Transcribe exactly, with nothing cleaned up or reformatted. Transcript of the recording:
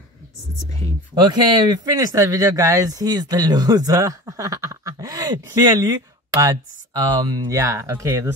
It's, it's painful. Okay, we finished that video, guys. He's the loser. Clearly. But, um, yeah, okay. This.